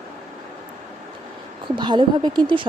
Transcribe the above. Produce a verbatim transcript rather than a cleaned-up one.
খুব ভালোভাবে কিন্তু।